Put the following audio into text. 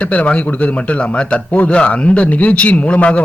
பேரை வாங்கி கொடுக்கிறது மட்டும் இல்லாம தற்போது அந்த நிகழ்ச்சியின் மூலமாக.